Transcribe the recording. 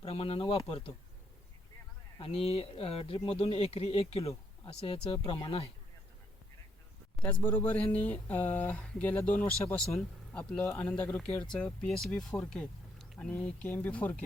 प्रमाणानं वापरतो आणि ड्रिपमधून एकरी 1 किलो असं याचं प्रमाण आहे. त्याचबरोबर ह्यांनी गेल्या 2 वर्षापासून आपलं आनंद ॲग्रो केअरचं PSB 4K आणि KMB 4K.